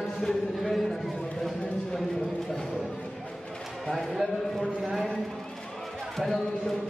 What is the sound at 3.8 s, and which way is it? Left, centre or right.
A man's voice, centre.